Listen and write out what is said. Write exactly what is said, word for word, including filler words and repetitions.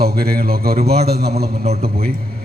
സൗകര്യങ്ങളൊക്കെ ഒരുപാട് നമ്മൾ മുന്നോട്ട് പോയി.